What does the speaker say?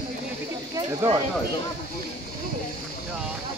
Εδώ, εδώ, εδώ.